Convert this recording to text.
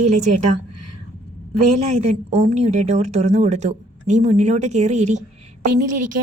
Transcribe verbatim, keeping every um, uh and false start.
ചേട്ടാ. വേലായുധൻ ഓമ്നിയുടെ ഡോർ തുറന്നു കൊടുത്തു. നീ മുന്നിലോട്ട് കയറിയിരി, പിന്നിലിരിക്കേണ്ട.